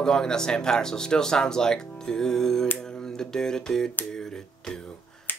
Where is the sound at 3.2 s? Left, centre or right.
Centre.